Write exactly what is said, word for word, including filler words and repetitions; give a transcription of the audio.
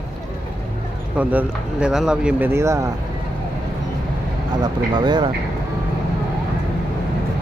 Donde le dan la bienvenida a la primavera.